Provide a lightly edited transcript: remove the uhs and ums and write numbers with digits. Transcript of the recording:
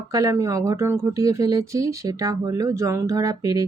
সকালে আমি অঘটন ঘটিয়ে ফেলেছি, সেটা হলো জং ধরা পেরেক।